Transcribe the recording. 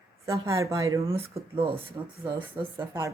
Zafer Bayramımız kutlu olsun. 30 Ağustos Zafer.